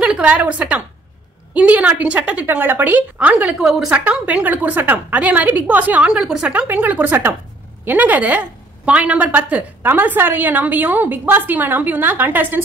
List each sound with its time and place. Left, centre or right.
0.0 s a woman's voice: centre
3.4 s a woman's voice: centre
3.9 s a woman's voice: centre
6.2 s a woman's voice: centre
6.7 s a woman's voice: right